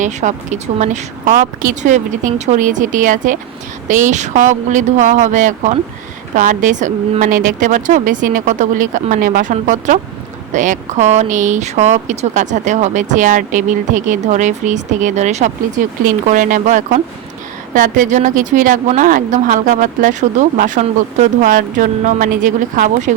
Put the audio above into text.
সব কিছু, মানে সব কিছু এভরিথিং ছড়িয়ে ছিটিয়ে আছে। তো এই সবগুলি ধোয়া হবে এখন। তো আর মানে দেখতে পাচ্ছ বেসিনে কতগুলি মানে বাসনপত্র। তো এখন এই সব কিছু কাছাতে হবে, চেয়ার টেবিল থেকে ধরে ফ্রিজ থেকে ধরে সব কিছু ক্লিন করে নেব এখন। রাতের জন্য কিছুই রাখবো না, একদম হালকা পাতলা শুধু বাসনপত্র ধোয়ার জন্য, মানে যেগুলি খাবো।